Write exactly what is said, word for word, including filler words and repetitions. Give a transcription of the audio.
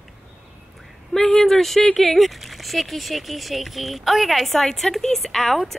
My hands are shaking. Shaky, shaky, shaky. Okay guys, so I took these out.